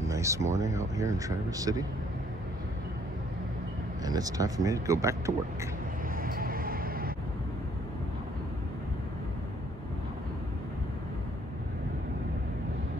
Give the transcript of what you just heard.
Nice morning out here in Traverse City, and it's time for me to go back to work.